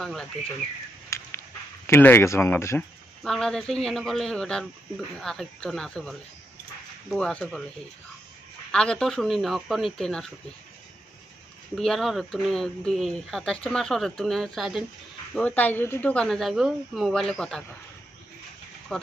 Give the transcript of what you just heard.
বাংলাদেশে। কি লেগে গেছে বাংলাদেশে? বাংলাদেশে ইয়ানে বলে ওটার আরেকজন আছে বলে, বউ আছে বলে। সেই আগে তো শুনি না, অক্ষ নিতে না শুনি। বিয়ার হরে তুনে 27টা মাস হরে তুনে 4 দিন ওই তাই যদি দোকানে যাইব মোবাইলে কথা কয়।